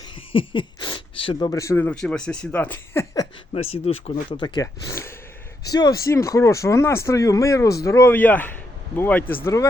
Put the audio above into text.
Ще добре, що не навчилася сідати на сідушку, ну то таке. Все, всім хорошого настрою, миру, здоров'я. Бувайте здорові.